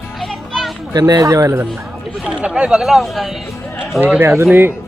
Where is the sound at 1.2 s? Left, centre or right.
Right.